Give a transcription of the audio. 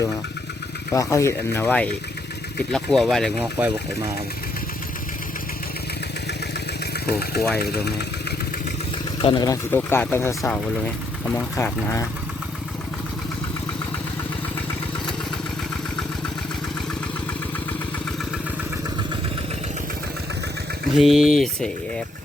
เพราะว่าเขาเฮ็ดอันนั้นไว้ เฮ็ดลักฮั้วไว้แล้วงัวควายบ่ค่อยมา โอ้ ควายลุงเอ้ย ตอนนั้นกำลังสิตกกล้าตอนเช้าๆ ลุงเอ้ย กำลังคาดนา พี่เสบ